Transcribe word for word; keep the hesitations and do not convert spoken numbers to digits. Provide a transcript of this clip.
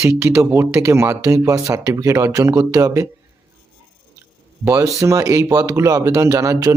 স্বীকৃত বোর্ড থেকে মাধ্যমিক পাস সার্টিফিকেট অর্জন করতে হবে। বয়সসীমা, এই পদগুলো আবেদন জানার জন্য।